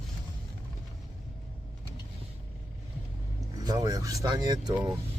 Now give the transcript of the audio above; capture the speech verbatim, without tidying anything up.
Mały jak wstanie, to